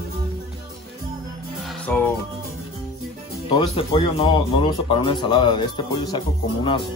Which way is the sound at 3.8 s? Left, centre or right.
Centre.